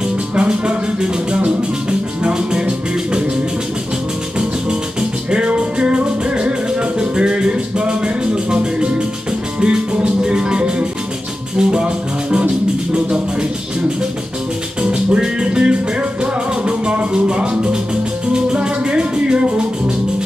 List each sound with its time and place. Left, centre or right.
0.0 s music: right
5.3 s music: right
14.8 s music: right